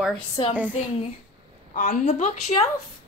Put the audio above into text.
Or something on the bookshelf?